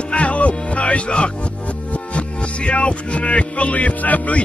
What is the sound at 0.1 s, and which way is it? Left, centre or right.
Music, left.